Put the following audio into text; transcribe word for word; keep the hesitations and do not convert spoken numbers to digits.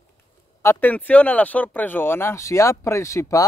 Attenzione alla sorpresona, si apre il sipario.